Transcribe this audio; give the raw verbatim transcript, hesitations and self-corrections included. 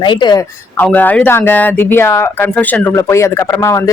Night அவங்க அழுதாங்க Divya confession ரூம்ல போய். அதுக்கப்புறமா வந்து.